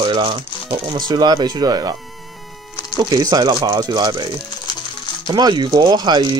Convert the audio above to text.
啦。好，咁啊，雪拉比出咗嚟啦，都幾細粒下雪拉比。咁啊，如果係